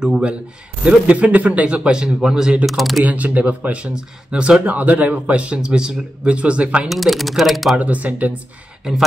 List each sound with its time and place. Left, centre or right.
0.8 s a man's voice: right
1.8 s speech: centre
2.6 s speech: centre
3.1 s a man's voice: right
6.9 s speech: centre
7.7 s a man's voice: right